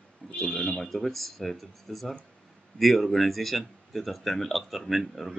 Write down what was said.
ممكن تقول له هنا my topics فتبدا تظهر. دي organization، تقدر تعمل أكتر من.